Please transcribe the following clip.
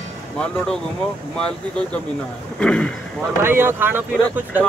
माल road घूमो, माल की कोई कमी ना है। और भाई यहाँ खाना पीना कुछ ढंग।